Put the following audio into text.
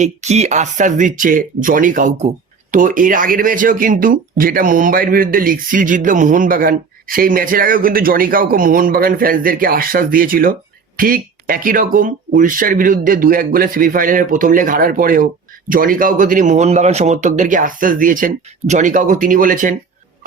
কি আশ্বাস দিচ্ছে জনি কাউকো। তো এর আগের ম্যাচেও কিন্তু যেটা মুম্বাইয়ের বিরুদ্ধে লিগ শিল্ড জিতল মোহনবাগান, সেই ম্যাচের আগেও কিন্তু জনি কাউকো মোহনবাগান ফ্যান্সদেরকে আশ্বাস দিয়েছিল। ঠিক একই রকম উড়িষ্যার বিরুদ্ধে 2-1 গোলে সেমিফাইনালের প্রথম লেগ হারার পরেও জনি কাউকো তিনি মোহনবাগান সমর্থকদেরকে আশ্বাস দিয়েছেন। জনি কাউকো তিনি বলেছেন,